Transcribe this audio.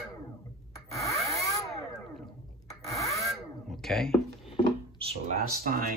Okay, so last time.